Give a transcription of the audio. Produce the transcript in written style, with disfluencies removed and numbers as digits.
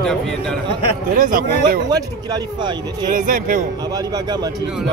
Tereza ku mpewo. We want to clarify the Tereza empewo. Abaali bagamba nti.